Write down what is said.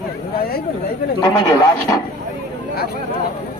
9 last.